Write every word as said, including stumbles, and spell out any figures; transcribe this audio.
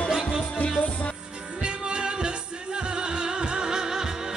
Ne mora da se.